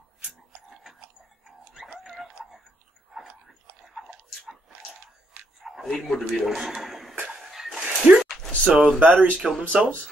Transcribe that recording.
I need more Doritos. Here. So the batteries killed themselves.